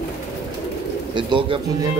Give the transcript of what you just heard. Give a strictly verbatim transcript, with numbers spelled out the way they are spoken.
ये दो कैप्सूल।